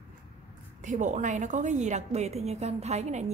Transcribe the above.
Thì bộ này nó có cái gì đặc biệt thì như các anh thấy cái này.